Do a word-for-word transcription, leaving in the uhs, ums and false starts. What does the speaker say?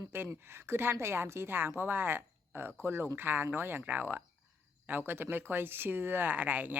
เป็นคือท่านพยายามชี้ทาง เพราะว่าเอ่อคนหลงทางเนาะอย่างเราอะ เราก็จะไม่ค่อยเชื่ออะไรเงี้ย